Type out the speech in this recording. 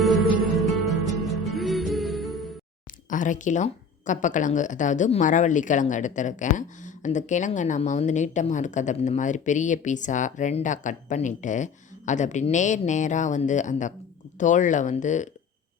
அரை கிலோ கப்பக்கிழங்கு, அதாவது மரவள்ளி கிழங்கு எடுத்திருக்கேன். அந்த கிழங்கை நம்ம வந்து நீட்டமாக இருக்கிறது இந்த மாதிரி பெரிய பீஸாக ரெண்டாக கட் பண்ணிவிட்டு அதை அப்படி நேர் நேராக வந்து அந்த தோலில் வந்து.